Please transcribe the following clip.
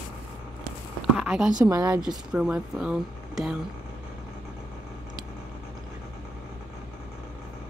I got so mad I just threw my phone down.